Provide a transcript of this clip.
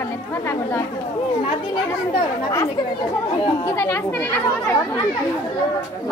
কি জানি আসতে।